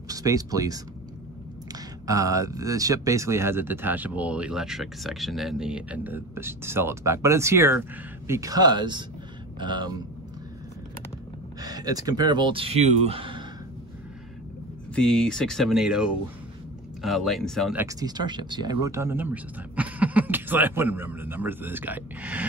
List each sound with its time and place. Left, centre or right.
0.1 s speech: centre
11.6 s speech: centre
15.0 s speech: centre
17.8 s speech: centre